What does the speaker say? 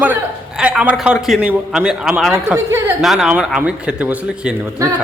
আমার খাবার খেয়ে নেবো আমি। আমার না না, আমি খেতে বসলে খেয়ে নেবো, তুমি।